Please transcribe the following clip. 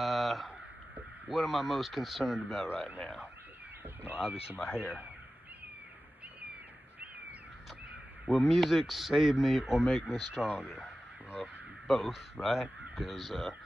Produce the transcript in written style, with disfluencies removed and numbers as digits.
What am I most concerned about right now? Well, obviously my hair. Will music save me or make me stronger? Well, both, right? Because